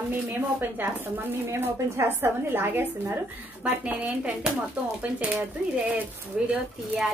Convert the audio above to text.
Mummy మేము open చేస్తాం, mummy మేము ఓపెన్ చేస్తామని లాగేస్తున్నారు. బట్ నేనేంటంటే మొత్తం ఓపెన్ చేయొద్దు, ఇదే వీడియో తీయాలి.